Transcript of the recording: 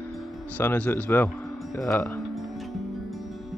Sun is out as well. Look at that.